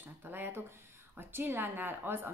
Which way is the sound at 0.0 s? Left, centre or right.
Right.